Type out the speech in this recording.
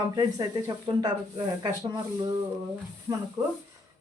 Complaints అయితే చెప్తుంటారు కస్టమర్లు మనకు.